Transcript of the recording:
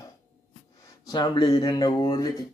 Sen blir det nog lite.